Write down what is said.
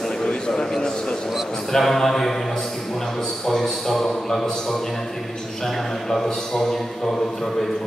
Nego izbavi nas od zla. Zdravo Marijo, milosti puna, Gospodin s tobom, blagoslovljena ti među ženama i blagoslovljen plod utrobe.